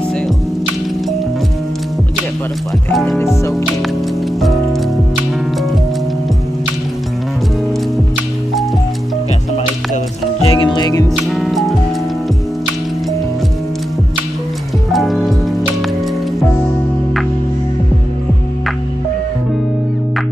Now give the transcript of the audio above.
Sale. Look at that butterfly bag. That is so cute. Got somebody selling some jegging leggings.